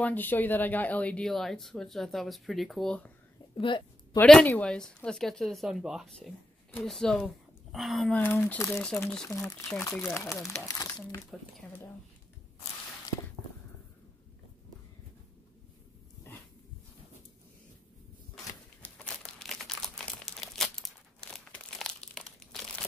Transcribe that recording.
Wanted to show you that I got LED lights, which I thought was pretty cool. But anyways, let's get to this unboxing. Okay, so I'm on my own today, so I'm just gonna have to try and figure out how to unbox this. Let me put the camera down.